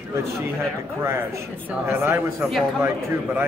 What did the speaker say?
But she had to crash. And I was up all night too, but I